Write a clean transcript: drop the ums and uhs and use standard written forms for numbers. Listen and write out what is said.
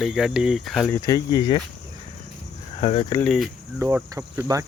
ગાડી ખાલી થઈ ગઈ છે. હવે કેટલી દોઢ થપ્પી બાકી.